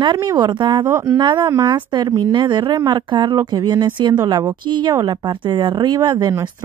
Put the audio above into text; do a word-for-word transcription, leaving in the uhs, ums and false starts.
Mi bordado, nada más terminé de remarcar lo que viene siendo la boquilla o la parte de arriba de nuestro.